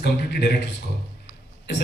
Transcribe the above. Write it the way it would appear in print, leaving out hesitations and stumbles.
Completely director's call.